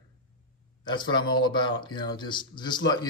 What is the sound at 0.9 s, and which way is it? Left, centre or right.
Speech, centre.